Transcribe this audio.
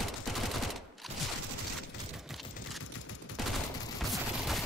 (no speech)